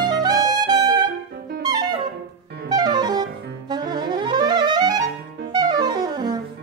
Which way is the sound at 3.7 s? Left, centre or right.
Centre.